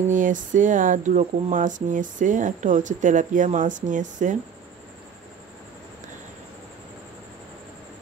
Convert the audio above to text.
নিয়ে এসছে, আর দুরকম মাছ নিয়ে এসছে। একটা হচ্ছে তেলাপিয়া মাছ নিয়ে এসছে।